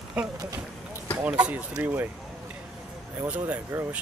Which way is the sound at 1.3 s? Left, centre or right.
Centre.